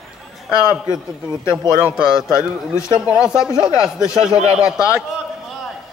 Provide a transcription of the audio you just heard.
É, porque o Temporão tá ali. O Luiz Temporão sabe jogar. Se deixar jogar no ataque.